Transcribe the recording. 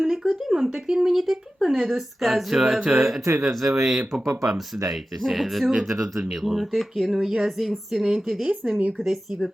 Никодимом, так він мені таке понарозказував. А чо це ви по попам сідаєтеся? Не зрозуміло. Ну таке, ну я женщина интересна, вмію красиво.